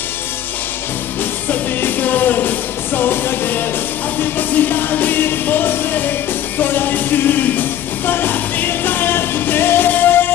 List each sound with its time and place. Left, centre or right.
1.5 s music: left